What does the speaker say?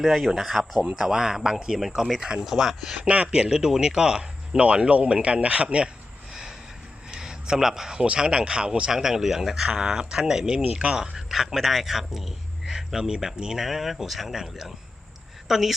รื่อยๆอยู่นะครับผมแต่ว่าบางทีมันก็ไม่ทัน เพราะว่าหน้าเปลี่ยนฤดูนี่ก็หนอนลงเหมือนกันนะครับเนี่ย สำหรับหูช้างด่างขาวหูช้างด่างเหลืองนะครับ ท่านไหนไม่มีก็ทักมาได้ครับนี่ เรามีแบบนี้นะหูช้างด่างเหลือง ตอนนี้